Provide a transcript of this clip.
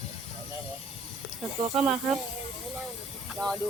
เปิดตัวเข้ามาครับ รอดู